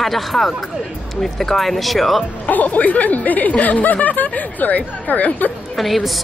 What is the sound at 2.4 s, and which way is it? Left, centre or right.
Speech, left.